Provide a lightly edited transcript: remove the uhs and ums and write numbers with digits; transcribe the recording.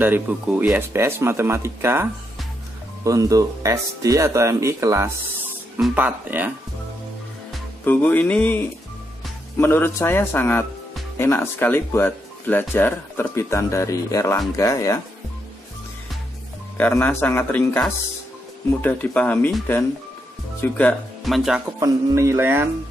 Dari buku ISPS Matematika untuk SD atau MI kelas 4 ya. Buku ini menurut saya sangat enak sekali buat belajar, terbitan dari Erlangga ya. Karena sangat ringkas, mudah dipahami dan juga mencakup penilaian.